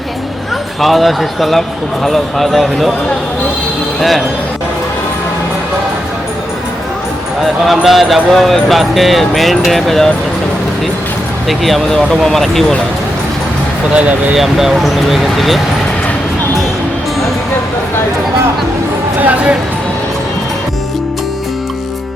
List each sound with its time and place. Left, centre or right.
0.8 s speech: centre
7.4 s speech: centre
11.4 s speech: centre
13.9 s speech: centre
14.3 s speech: centre
19.2 s speech: right